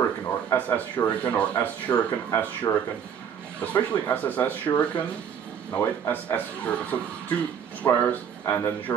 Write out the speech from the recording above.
Shuriken or SS Shuriken or S Shuriken, S Shuriken, especially SSS Shuriken. No wait, SS Shuriken. So two squares and then.